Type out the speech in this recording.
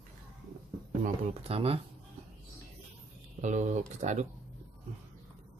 50 pertama, lalu kita aduk.